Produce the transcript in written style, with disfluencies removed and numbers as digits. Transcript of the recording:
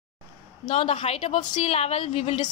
Now the height above sea level we will